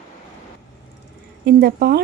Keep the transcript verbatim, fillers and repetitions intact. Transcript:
இந்த பா.